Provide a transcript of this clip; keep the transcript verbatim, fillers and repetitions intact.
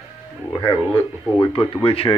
We'll have a look before we put the witch hazel.